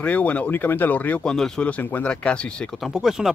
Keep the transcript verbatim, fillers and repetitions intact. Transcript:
Riego, bueno, únicamente lo riego cuando el suelo se encuentra casi seco. Tampoco es una